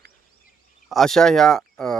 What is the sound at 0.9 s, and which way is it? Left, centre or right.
Speech, centre.